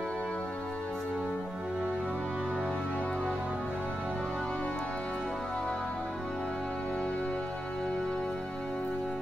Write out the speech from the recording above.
(no speech)